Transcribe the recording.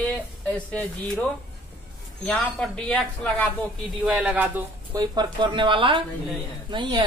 ऐसे 0, यहाँ पर dx लगा दो कि dy लगा दो, कोई फर्क पड़ने वाला नहीं है।